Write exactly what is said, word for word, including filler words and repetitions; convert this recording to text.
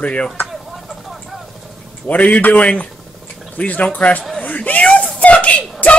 You. What are you doing? Please don't crash. You fucking